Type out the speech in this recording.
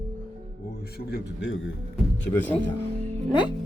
오, 수영장도 있네 여기. 개별 수영장. 네?